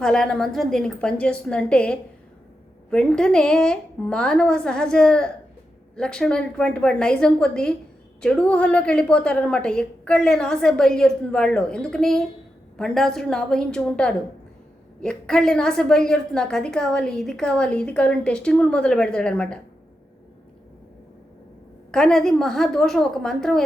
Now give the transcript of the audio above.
ఫలానా మంత్రం దీనికి పనిచేస్తుందంటే వెంటనే మానవ సహజ లక్షణమైనటువంటి వాడు నైజం కొద్దీ చెడు ఊహల్లోకి వెళ్ళిపోతారనమాట. ఎక్కడ లేని ఆశ బయలుదేరుతుంది వాళ్ళు. ఎందుకని? భండాసురుని ఆవహించి ఉంటారు. ఎక్కడ లేని ఆశ బయలుదేరుతుంది, నాకు అది కావాలి, ఇది కావాలి, ఇది కావాలని టెస్టింగులు మొదలు పెడతాడనమాట. కానీ అది మహాదోషం. ఒక మంత్రం.